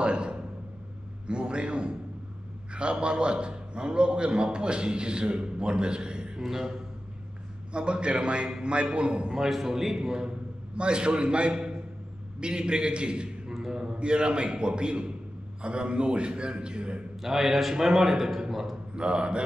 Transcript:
Nu vrei, nu. Și m-a luat. M-am luat cu el, m-a pus, ce să vorbesc cu el. Da. M-a bătut, era mai bun. Mai solid, mai... Mai solid, mai bine pregătit. Da. Era mai copil, aveam 19 ani, ce era. Da, era și mai mare decât Mata. Da, avea.